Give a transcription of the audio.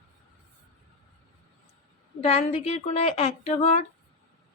ডান দিকের কোনায় একটা ঘর।